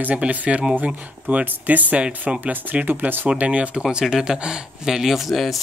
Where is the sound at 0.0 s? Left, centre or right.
Right.